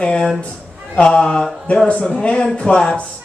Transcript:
And there are some hand claps.